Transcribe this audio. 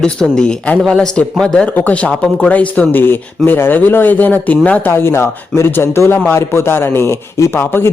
ఏడుస్తుంది. అండ్ వాళ్ళ step mother ఒక శాపం కూడా ఇస్తుంది, మీరు అడవిలో ఏదైనా తిన్నా తాగినా మీరు జంతువులా మారిపోతారని. ఈ పాపకి.